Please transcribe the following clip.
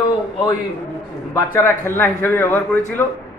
ওই বাচ্চারা খেলনা হিসেবে ব্যবহার করেছিল।